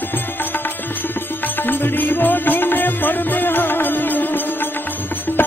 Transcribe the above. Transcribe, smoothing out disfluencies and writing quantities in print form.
ચુંદડી ઓઢીને પરબે હાલિયા.